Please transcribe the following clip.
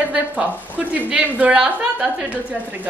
Edhe po, kur t'i blejmë dhuratat, atëherë do t'ja tregoj.